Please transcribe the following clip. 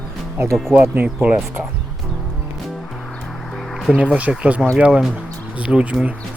A dokładniej polewka. Ponieważ jak rozmawiałem z ludźmi